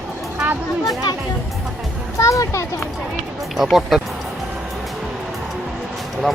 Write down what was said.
ആ പൊട്ട.